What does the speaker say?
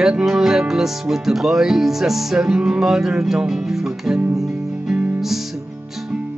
Getting legless with the boys, I said, Mother, don't forget me. Suit.